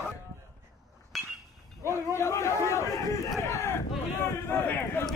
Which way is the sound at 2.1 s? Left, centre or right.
Left.